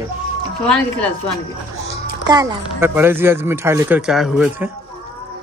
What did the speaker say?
सुहान के खिला, सुहान के। काला। बड़े जी आज मिठाई लेकर के आए हुए थे।